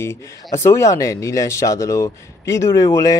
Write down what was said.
အစိုးရနဲ့နည်းလမ်းရှာသလို ပြည်သူတွေကိုလည်း